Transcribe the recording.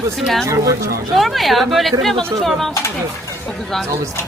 Krem. Çorba ya, böyle kremalı çorbamsı şey. Çok güzel.